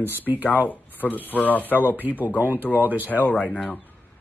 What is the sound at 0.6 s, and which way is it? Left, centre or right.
Speech, left.